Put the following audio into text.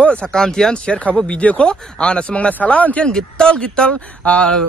Sakantian share ka·bo video-ko, anga na·simangna salantian gital gital.